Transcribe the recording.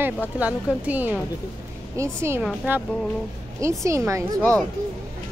É, bota lá no cantinho. Em cima, pra bolo. Em cima, isso, ó.